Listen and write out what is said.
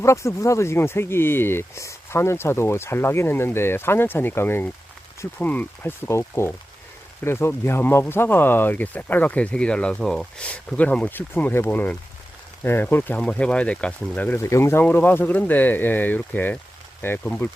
브락스 부사도 지금 색이 4년차도 잘 나긴 했는데 4년차니까 출품할 수가 없고, 그래서 미얀마 부사가 이렇게 새빨갛게 색이 잘 나서 그걸 한번 출품을 해보는, 예, 그렇게 한번 해봐야 될 것 같습니다. 그래서 영상으로 봐서 그런데, 예, 이렇게, 예, 건불.